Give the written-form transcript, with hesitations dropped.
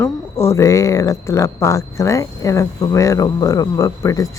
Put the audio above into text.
ஒரே இடத்துல பார்க்குறேன். எனக்குமே ரொம்ப ரொம்ப பிடிச்சி.